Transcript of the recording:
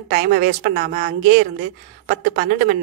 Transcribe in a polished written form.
டைமை வேஸ்ட் பண்ணாமல் அங்கேயே இருந்து 10-12 மணி.